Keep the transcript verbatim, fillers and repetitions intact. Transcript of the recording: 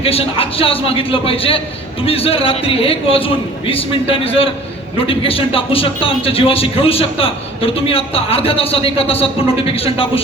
आजच्या आज मागितलं पाहिजे. तुम्ही जर रात्री एक वाजून वीस मिनिटांनी जर नोटिफिकेशन टाकू शकता, आमच्या जीवाशी खेळू शकता, तर तुम्ही आता अर्ध्या तासात, एका तासात पण नोटिफिकेशन टाकू.